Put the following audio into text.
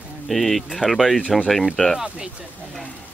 이 칼바위 정상입니다.